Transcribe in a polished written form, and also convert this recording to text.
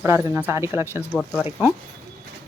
சூப்பராக இருக்குங்க சாரீ கலெக்ஷன்ஸ் பொறுத்த வரைக்கும்.